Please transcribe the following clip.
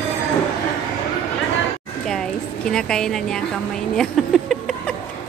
Guys, kinakain na niya ang kamay niya.